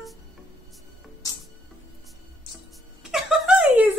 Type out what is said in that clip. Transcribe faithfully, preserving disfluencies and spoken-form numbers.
Ay,